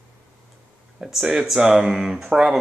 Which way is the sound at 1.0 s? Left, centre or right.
Centre.